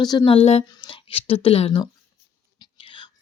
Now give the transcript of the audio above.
നല്ല ഇഷ്ടത്തിലായിരുന്നു.